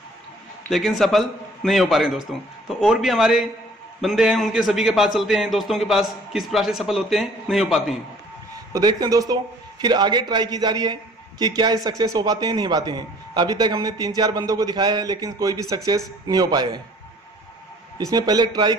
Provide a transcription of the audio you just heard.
लेकिन सफल नहीं हो पा रहे हैं दोस्तों। तो और भी हमारे बंदे हैं, उनके सभी के पास चलते हैं, दोस्तों के पास किस प्रकार से सफल होते हैं, नहीं हो पाते हैं। तो देखते हैं दोस्तों, फिर आगे ट्राई की जा रही है कि क्या ये सक्सेस हो पाते हैं, नहीं हो पाते हैं। अभी तक हमने 3-4 बंदों को दिखाया है, लेकिन कोई भी सक्सेस नहीं हो पाया है। इसमें पहले ट्राई।